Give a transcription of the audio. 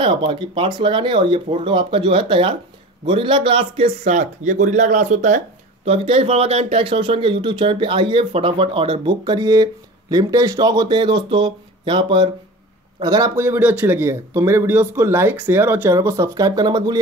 बाकी पार्ट्स लगाने और ये फोल्डो आपका जो है तैयार गोरिल्ला ग्लास के साथ। ये गोरिल्ला ग्लास होता है। तो अभितेश वर्मा and take solution के यूट्यूब चैनल पे आइए, फटाफट ऑर्डर बुक करिए। लिमिटेड स्टॉक होते हैं दोस्तों यहाँ पर। अगर आपको ये वीडियो अच्छी लगी है तो मेरे वीडियोस को लाइक, शेयर और चैनल को सब्सक्राइब करना मत भूलिए।